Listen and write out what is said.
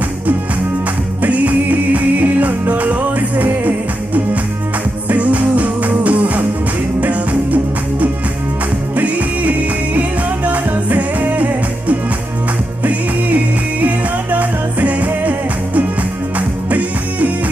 Ngilondoloze zuhambe nami. Ngilondoloze, ngilondoloze.